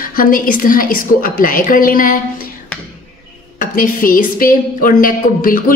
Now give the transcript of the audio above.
हमने इस तरह इसको अप्लाई कर लेना है अपने फेस पे और नेक को बिल्कुल।